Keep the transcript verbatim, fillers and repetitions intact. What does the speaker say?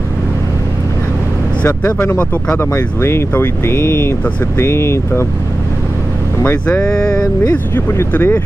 Você até vai numa tocada mais lenta, oitenta, setenta, mas é nesse tipo de trecho.